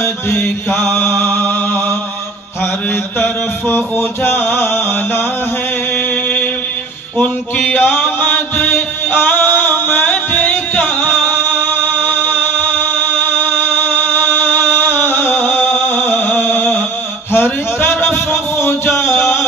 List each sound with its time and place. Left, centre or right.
0.0 s mantra: left
7.2 s music: left
17.3 s a sound: left